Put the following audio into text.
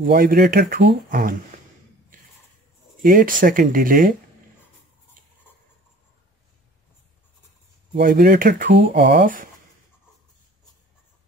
Vibrator 2 on. 8-second delay. Vibrator 2 off.